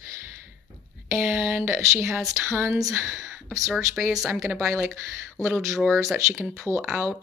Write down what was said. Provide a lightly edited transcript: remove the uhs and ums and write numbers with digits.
And she has tons of storage space. I'm gonna buy like little drawers that she can pull out.